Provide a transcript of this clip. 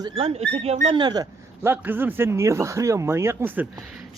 Lan öteki yavrular nerede? La kızım sen niye bağırıyorsun, manyak mısın?